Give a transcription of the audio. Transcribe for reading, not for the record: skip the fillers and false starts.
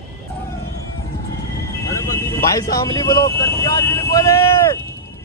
भाई शामली ब्लॉक कर दिया आज बिल्कुल।